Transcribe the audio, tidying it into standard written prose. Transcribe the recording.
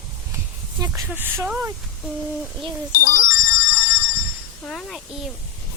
Якщо що, їх звати Лана і.